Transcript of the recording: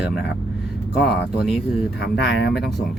ดิมนะครับ ก็ตัวนี้คือทำได้นะไม่ต้องส่ง